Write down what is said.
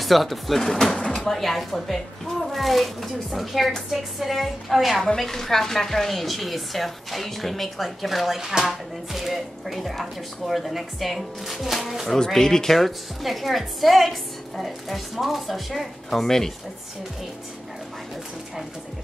Still have to flip it. But yeah, I flip it. All right, we do some carrot sticks today. Oh yeah, we're making Kraft macaroni and cheese too. I usually make like, give her like half and then save it for either after school or the next day. Are those baby carrots? They're carrot sticks, but they're small, so sure. How many? Let's do 8. Never mind, let's do 10 because it gets